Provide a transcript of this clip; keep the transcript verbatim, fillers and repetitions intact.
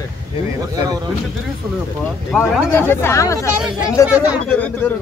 ரெண்டு தெருவும் சொல்லுங்கப்பா. இந்த தெரு ரெண்டு தெரு.